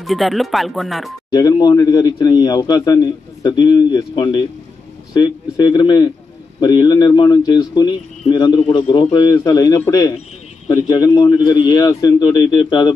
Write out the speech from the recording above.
లబ్ధిదారులు పాల్గొన్నారు. జగన్మోహన్ రెడ్డి గారు ఇచ్చిన ఈ అవకాశాన్ని సద్వినియోగం చేసుకోండి. శీఘ్రమే మరి ఇళ్ల నిర్మాణం చేసుకుని మీరందరూ కూడా గృహప్రవేశాలు అయినప్పుడే మరి జగన్మోహన్ రెడ్డి గారు ఏ ఆశయంతో అయితే పేద